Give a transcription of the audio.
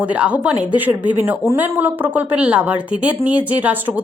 মোদীর আহ্বানে দেশের বিভিন্ন উন্নয়নমূলক প্রকল্পের লাভার্থীদের নিয়ে যে রাষ্ট্রপতি।